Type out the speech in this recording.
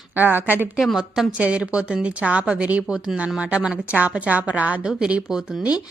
కదిపితే మొత్తం చెదిరిపోతుంది, చేప విరిగిపోతుంది అనమాట. మనకు చేప రాదు, విరిగిపోతుంది.